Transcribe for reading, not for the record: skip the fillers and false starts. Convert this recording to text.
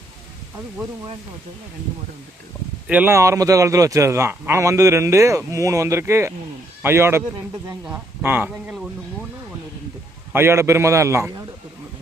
அது ஒரு முறை வச்சதுல ரெண்டு முறை வந்துட்டு. எல்லாம் ஆரம்பத்த காலத்தில் வச்சது தான். ஆனால் வந்தது ரெண்டு, மூணு வந்திருக்கு. மூணு. ஐயாவோட அது ரெண்டு தேங்காய். ரெண்டு தேங்காயில் ஒன்று மூணு, ஒன்று ரெண்டு. ஐயாவோட பெருமை தான் எல்லாம். ஐயாவோட பெருமை.